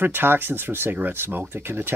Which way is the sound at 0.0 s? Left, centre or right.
Right.